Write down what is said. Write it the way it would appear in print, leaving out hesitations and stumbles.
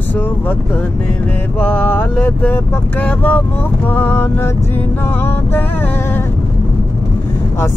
اس وطن وے والد پکے وہ مکان جنہاں دے۔